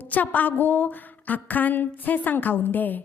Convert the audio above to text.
복잡하고 악한 세상 가운데.